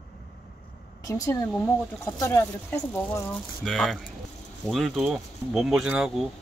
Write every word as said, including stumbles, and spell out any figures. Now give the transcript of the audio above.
김치는 못 먹어도 겉절이라도 이렇게 해서 먹어요. 네. 오늘도 몸보신하고.